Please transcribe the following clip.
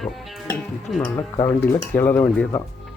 ஊற்றிட்டு நல்லா கரண்டியில் கிளற வேண்டியது தான்.